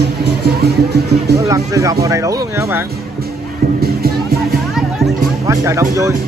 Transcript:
Có lăn sư rồng đầy đủ luôn nha các bạn. Quá trời đông vui.